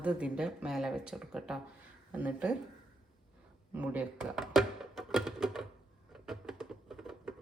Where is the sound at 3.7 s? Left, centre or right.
Centre.